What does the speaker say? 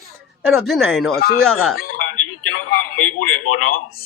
အဲ့တော့ ဖြစ်နိုင်ရင်တော့ အစိုးရက ကျွန်တော်က မေးဖူးတယ်ပေါ့နော်။